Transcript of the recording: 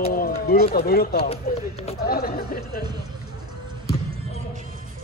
노렸다, 노렸다.